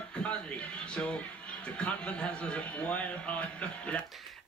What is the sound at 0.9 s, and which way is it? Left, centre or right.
Speech, centre.